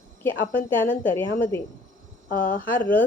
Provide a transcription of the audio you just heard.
की आपण त्यानंतर ह्यामध्ये हा रस.